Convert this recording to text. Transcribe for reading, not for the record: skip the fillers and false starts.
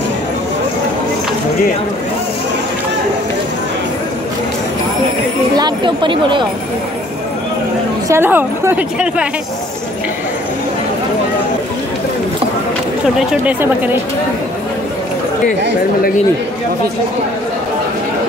लाख के ऊपर ही बोलेगा। चलो चल बाय। छोटे छोटे से बकरे। पैर में लगी नहीं। ऑफिस।